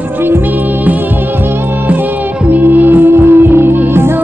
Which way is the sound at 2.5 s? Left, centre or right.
Right.